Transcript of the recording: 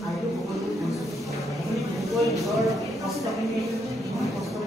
ঠাইতো সকলোবোৰ গৈছোঁ। আপুনি কেনেকৈ নিজৰ কষ্টখিনি, ইমান কষ্ট।